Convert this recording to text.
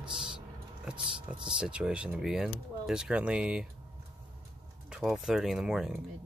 That's a situation to be in. It is currently 12:30 in the morning.